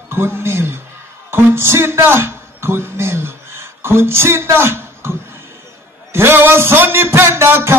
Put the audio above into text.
Kunilo kunchinda kunilo kunchinda yewasonipenda.